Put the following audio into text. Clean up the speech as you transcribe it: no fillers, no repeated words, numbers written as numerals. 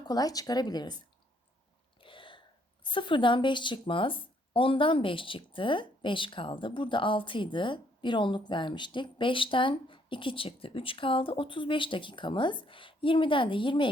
Kolay çıkarabiliriz. 0'dan 5 çıkmaz. 10'dan 5 çıktı. 5 kaldı. Burada 6 idi. Bir onluk vermiştik. 5'ten 2 çıktı. 3 kaldı. 35 dakikamız. 20'den de 20.